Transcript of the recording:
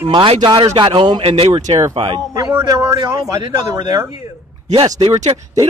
My daughters got home and they were terrified. They were already home. I didn't know they were there. Yes, they were terrified. They